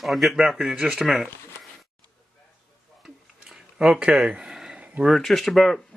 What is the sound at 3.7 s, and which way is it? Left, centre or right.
Speech, right.